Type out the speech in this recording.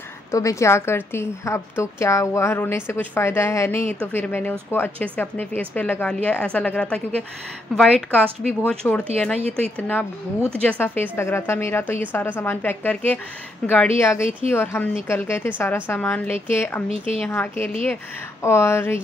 तो मैं क्या करती, अब तो क्या हुआ, रोने से कुछ फ़ायदा है नहीं। तो फिर मैंने उसको अच्छे से अपने फेस पे लगा लिया। ऐसा लग रहा था क्योंकि वाइट कास्ट भी बहुत छोड़ती है ना ये, तो इतना भूत जैसा फेस लग रहा था मेरा। तो ये सारा सामान पैक करके गाड़ी आ गई थी और हम निकल गए थे सारा सामान लेके अम्मी के यहाँ के लिए। और।